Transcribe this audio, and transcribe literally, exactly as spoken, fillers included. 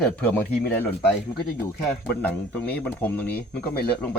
เกิดเผื่อบางทีมีอะไรหล่นไป มันก็จะอยู่แค่บนหนังตรงนี้บนพรมตรงนี้ มันก็ไม่เลอะลงไป